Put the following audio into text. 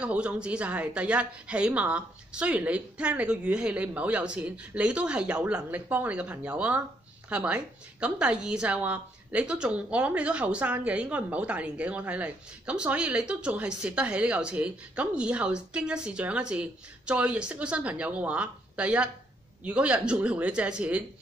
個好種子就係，第一，起碼雖然你聽你個語氣你唔係好有錢，你都係有能力幫你嘅朋友啊，係咪？咁第二就係話，你都仲，我諗你都後生嘅，應該唔係好大年紀，我睇你。咁所以你都仲係蝕得起呢嚿錢。咁以後經一事長一智，再識到新朋友嘅話，第一，如果有人仲同你借錢。